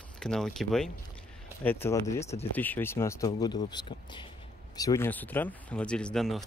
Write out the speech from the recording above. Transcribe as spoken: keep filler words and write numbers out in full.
Канал Экибай. Это Лада Веста две тысячи восемнадцатого года выпуска. Сегодня с утра владелец данного